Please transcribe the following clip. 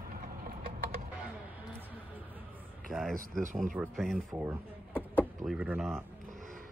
Guys, this one's worth paying for, believe it or not.